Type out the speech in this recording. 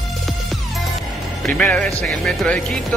Primera vez en el metro de Quito.